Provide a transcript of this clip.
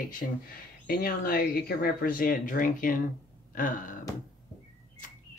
And y'all know it can represent drinking.